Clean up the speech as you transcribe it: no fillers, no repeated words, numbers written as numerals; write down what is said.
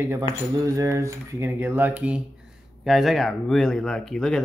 Pick a bunch of losers if you're going to get lucky. Guys, I got really lucky. Look at